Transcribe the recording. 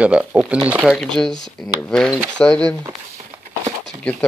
Gotta open these packages and you're very excited to get them.